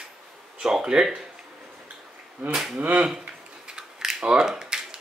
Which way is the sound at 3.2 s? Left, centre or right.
Centre.